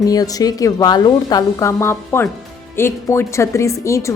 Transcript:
છે કે વાલોડ તાલુકામાં પણ 1.36 ઇંચ.